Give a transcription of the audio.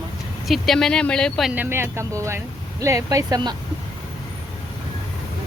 ചിറ്റമ്മനെ നമ്മൾ പൊന്നമ്മയാക്കാൻ പോവാണ് അല്ലേ പൈസമ്മ?